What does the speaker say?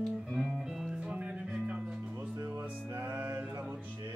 Du måste vara snälla mot.